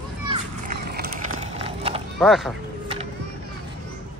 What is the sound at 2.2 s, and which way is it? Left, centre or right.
Speech, centre.